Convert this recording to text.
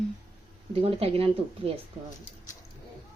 ఇదిగోండి, తగినంత ఉప్పు వేసుకోవాలి.